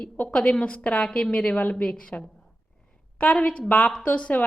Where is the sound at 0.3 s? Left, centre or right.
Centre.